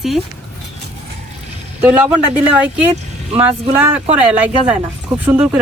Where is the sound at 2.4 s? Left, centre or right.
Centre.